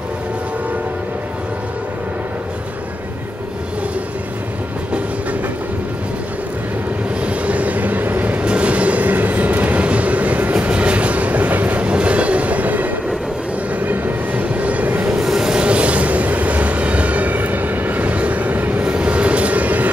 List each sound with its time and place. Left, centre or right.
7.2 s train: right
8.4 s train: right
15.1 s train: centre
15.5 s train: right
18.9 s train: right